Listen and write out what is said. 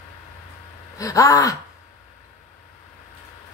Ah!